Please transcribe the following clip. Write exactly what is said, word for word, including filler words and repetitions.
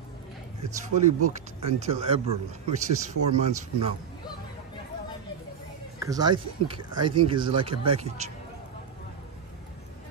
It's fully booked until April, which is four months from now. Because I think I think it's like a package.